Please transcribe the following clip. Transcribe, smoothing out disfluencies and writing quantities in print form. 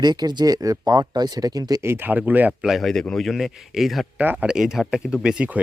ব্রেকের যে পাওয়ারটা হয় সেটা কিন্তু এই ধারগুলোয় অ্যাপ্লাই হয়। দেখুন ওই জন্যে এই ধারটা আর এই ধারটা কিন্তু বেশি ক্ষয়ে।